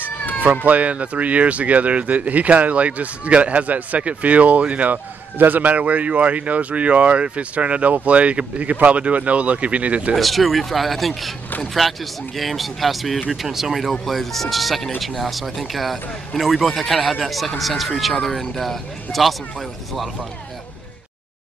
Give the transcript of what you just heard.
From playing the 3 years together, that he kind of like just has that second feel, you know. It doesn't matter where you are, he knows where you are. If it's turning a double play, he could probably do it no look if he needed to. It's true. I think in practice and games for the past 3 years, we've turned so many double plays. It's just second nature now. So I think we both kind of have that second sense for each other, and it's awesome to play with. It's a lot of fun. Yeah.